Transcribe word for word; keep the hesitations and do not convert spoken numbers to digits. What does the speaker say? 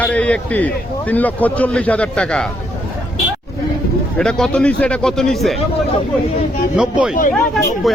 আর এই একটি তিন লক্ষ চল্লিশ হাজার টাকা। এটা কত নিছে? এটা কত নিছে? নব্বই, নব্বই।